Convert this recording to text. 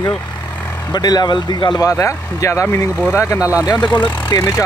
बड्डे level दी गल्लबात ऐ, ज्यादा meaning बहुत ऐ गन्ना लांदे। उं'दे कोल तिन्न चार।